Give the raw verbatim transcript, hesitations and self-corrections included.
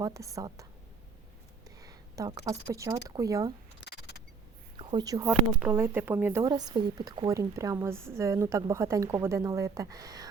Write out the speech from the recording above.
Сад. Так, а спочатку я хочу гарно пролити помідори свої під корінь, прямо з, ну так багатенько води налити.